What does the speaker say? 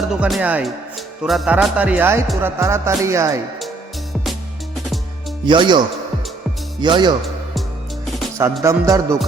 দোকানে আয়, তোরা তাড়াতাড়ি আয়, তোরা তাড়াতাড়ি আয়। ইয় ইয় সাদ্দামদার দোকান।